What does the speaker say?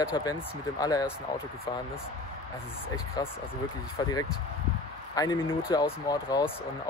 Hertha Benz mit dem allerersten Auto gefahren ist. Also es ist echt krass. Also wirklich, ich fahre direkt eine Minute aus dem Ort raus und